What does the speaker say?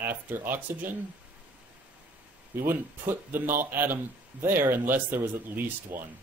after oxygen. We wouldn't put the atom there unless there was at least one.